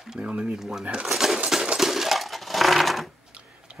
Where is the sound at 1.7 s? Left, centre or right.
Centre.